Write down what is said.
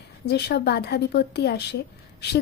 যেসব বাধা বিপত্তি আসে।